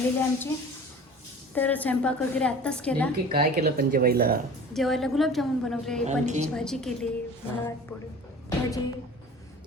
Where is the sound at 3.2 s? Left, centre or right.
Centre.